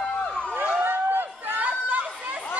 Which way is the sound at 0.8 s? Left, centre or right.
Right.